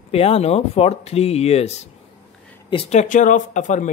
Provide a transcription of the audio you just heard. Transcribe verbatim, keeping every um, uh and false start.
piano for three years. Structure of affirmative.